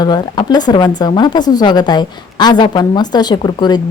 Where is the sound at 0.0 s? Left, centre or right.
Centre.